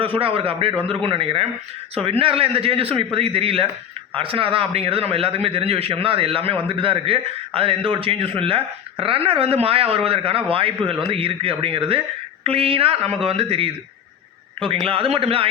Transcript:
சுட அவருக்கு அப்டேட் வந்திருக்கும்னு நினைக்கிறேன். ஸோ வின்னரில் எந்த சேஞ்சஸும் இப்போதைக்கு தெரியல. அர்ச்சனா தான் அப்படிங்கிறது நம்ம எல்லாத்துக்குமே தெரிஞ்ச விஷயம் தான். அது எல்லாமே வந்துட்டு தான் இருக்குது. அதில் எந்த ஒரு சேஞ்சஸும் இல்லை. ரன்னர் வந்து மாயா வருவதற்கான வாய்ப்புகள் வந்து இருக்குது அப்படிங்கிறது க்ளீனாக நமக்கு வந்து தெரியுது. ஓகேங்களா? அது மட்டும் இல்லை.